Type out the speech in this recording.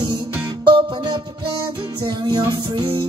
Open up your plans and tell me you're free.